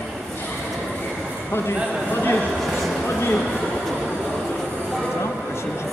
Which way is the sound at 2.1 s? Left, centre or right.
Left.